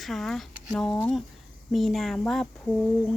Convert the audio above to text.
คะน้องมีนามว่าภู